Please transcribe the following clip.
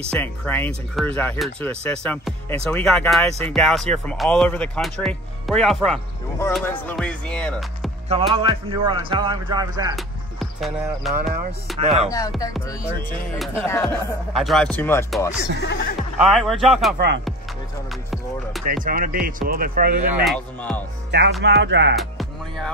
Sent cranes and crews out here to assist them. And so we got guys and gals here from all over the country. Where y'all from? New Orleans, Louisiana. Come all the way from New Orleans. How long of a drive was that? 10 hours, 9 hours? No. No, 13. 13 hours. I drive too much, boss. All right, where'd y'all come from? Daytona Beach, Florida. Daytona Beach, a little bit further than me. 1,000 miles. 1,000 mile drive. 20 hours.